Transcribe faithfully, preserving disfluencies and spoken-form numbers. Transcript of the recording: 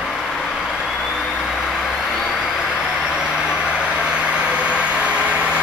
(no speech)